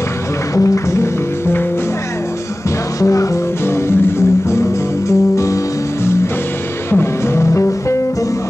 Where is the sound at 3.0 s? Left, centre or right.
Left.